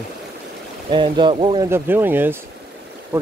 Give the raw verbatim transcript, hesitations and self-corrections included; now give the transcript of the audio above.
And uh, what we're gonna end up doing is we're